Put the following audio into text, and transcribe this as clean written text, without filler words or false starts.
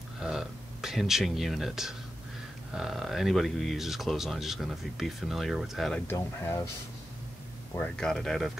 pinching unit. Anybody who uses clotheslines is going to be familiar with that. I don't have where I got it out of.